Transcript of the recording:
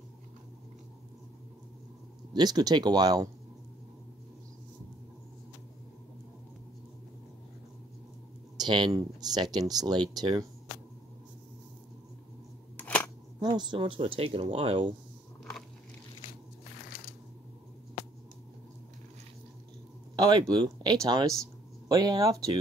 This could take a while. 10 seconds later. Well, so much for taking a while. Oh, hey, Blue. Hey, Thomas. Where are you heading off to?